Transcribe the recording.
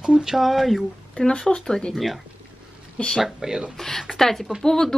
Скучаю. Ты нашел что одеть? Нет. Ищи. Так, поеду. Кстати, по поводу